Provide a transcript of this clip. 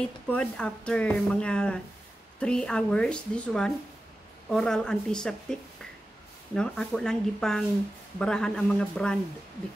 Pod after mga 3 hours, this one, oral antiseptic, no? Ako lang gipang barahan ang mga brand.